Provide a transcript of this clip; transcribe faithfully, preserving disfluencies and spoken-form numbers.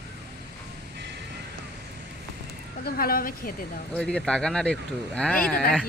ওকে ভালোভাবে খেতে দাও। ওইদিকে তাকান আর একটু। হ্যাঁ। এই তো তাকিয়ে।